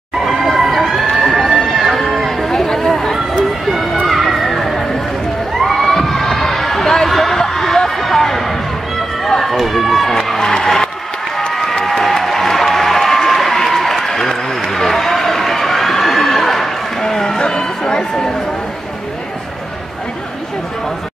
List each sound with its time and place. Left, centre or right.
0.2 s crowd: centre
0.6 s run: centre
2.4 s chatter: centre
3.0 s run: centre
4.1 s a sound: centre
9.4 s run: centre
11.8 s applause: centre
17.4 s a sound: centre